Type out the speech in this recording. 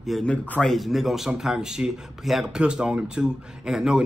Yeah, nigga crazy. Nigga on some kind of shit. He had a pistol on him too. And another